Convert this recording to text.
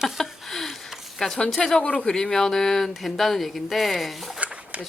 그러니까 전체적으로 그리면은 된다는 얘긴데.